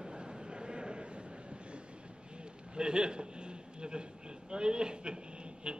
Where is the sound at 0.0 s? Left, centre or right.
Right.